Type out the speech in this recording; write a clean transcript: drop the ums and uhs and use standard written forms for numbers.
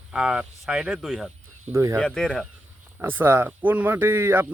আর সাইডে 2 হাত। 2 হাত। 1.5 হাত। আচ্ছা, কোন মাটি?